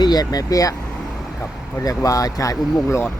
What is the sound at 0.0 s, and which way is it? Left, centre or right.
Speech, left.